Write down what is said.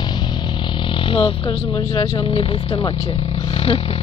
No, w każdym bądź razie on nie był w temacie.